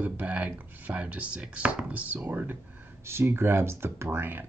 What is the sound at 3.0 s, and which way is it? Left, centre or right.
Speech, right.